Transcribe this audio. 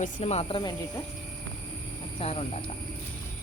ആവശ്യത്തിന് മാത്രം വേണ്ടിയിട്ട് അച്ചാറുണ്ടാക്കാം.